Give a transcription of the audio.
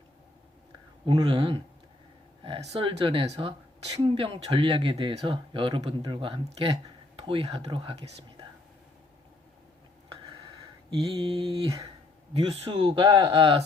오늘은 썰전에서 칭병 전략에 대해서 여러분들과 함께 토의하도록 하겠습니다. 이 뉴스가